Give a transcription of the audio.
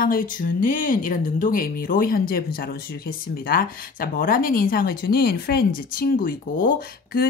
주는 이런 능동의 의미로 현재 분사로 수식했습니다. 자, 뭐라는 인상을 주는 friends, 친구이고 그